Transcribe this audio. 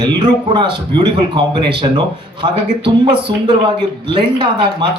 ಎಲ್ಲರೂ ಕೂಡ ಅಷ್ಟು ಬ್ಯೂಟಿಫುಲ್ ಕಾಂಬಿನೇಷನ್. ಹಾಗಾಗಿ ತುಂಬಾ ಸುಂದರವಾಗಿ ಬ್ಲೆಂಡ್ ಆದಾಗ ಮಾತ್ರ.